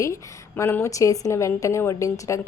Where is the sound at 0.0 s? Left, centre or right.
Left.